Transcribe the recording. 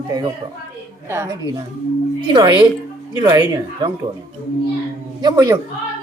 ใจลกหรอก ค่ะ ไม่ดีนะที่ลอยที่ลอยเนี่ยสองตัวเนี่ยยังไม่อยาก